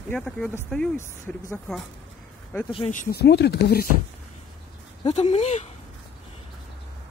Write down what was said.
Я так ее достаю из рюкзака. А эта женщина смотрит, говорит: это мне?